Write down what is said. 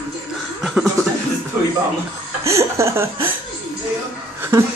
Jest pojebane.